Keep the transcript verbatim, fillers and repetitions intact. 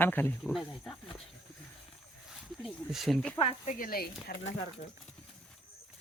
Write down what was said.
आण खाली. नाही जायचं आपल्याला. इकडे इकडे. शेण. किती फास्ट गेलंय हरणासारखं.